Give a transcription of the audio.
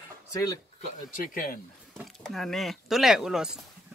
Silk chicken. No niin, tule ulos.